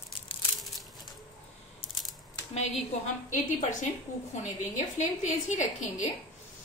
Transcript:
Maggi को हम 80% cook होने देंगे। फ्लेम तेज ही रखेंगे।